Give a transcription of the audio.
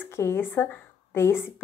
Esqueça desse.